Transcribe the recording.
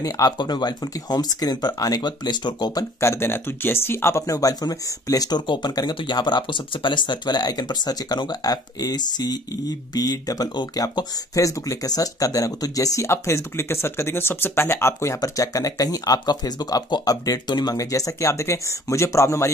आपको अपने mobile phone की होम स्क्रीन पर आने के बाद प्ले स्टोर को ओपन कर देना है। तो जैसे ही आप अपने मोबाइल फोन में प्ले स्टोर को ओपन करेंगे तो यहाँ पर आपको सबसे पहले सर्च वाले आइकन पर सर्च करना होगा FACEBOOK, आपको फेसबुक लिख के सर्च कर देना होगा। तो जैसे ही आप फेसबुक लिख के सर्च कर देंगे सबसे पहले आपको यहाँ पर चेक करना है कहीं आपका फेसबुक आपको अपडेट तो नहीं मांगे। जैसा कि आप देखें मुझे प्रॉब्लम आ रही।